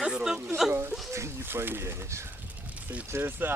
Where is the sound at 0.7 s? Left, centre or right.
Right.